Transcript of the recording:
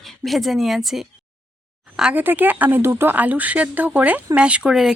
ভেজে নিয়েছি। আগে থেকে আমি দুটো আলু সেদ্ধ করে ম্যাশ করে।